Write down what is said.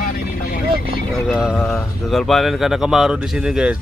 Gagal panen karena kemarau di sini guys.